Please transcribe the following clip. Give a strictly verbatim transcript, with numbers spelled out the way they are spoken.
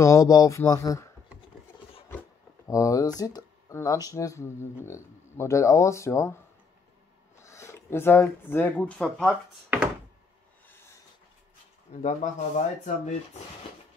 Haube aufmachen. Das sieht ein anständiges Modell aus, ja. Ist halt sehr gut verpackt. Und dann machen wir weiter mit.